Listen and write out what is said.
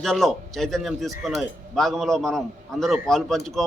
ప్రజల్లో చైతన్యం తీసుకునే భాగంలో మనం అందరూ పాలు పంచుకోవాలి.